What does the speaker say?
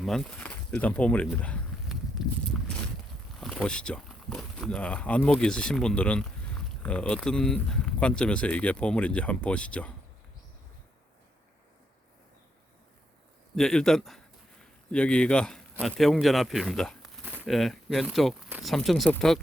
일단 보물입니다. 한번 보시죠. 안목이 있으신 분들은 어떤 관점에서 이게 보물인지 한번 보시죠. 이제 일단 여기가 대웅전 앞입니다. 예, 왼쪽 3층 석탑.